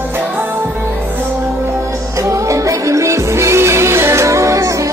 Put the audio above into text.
And making me feel.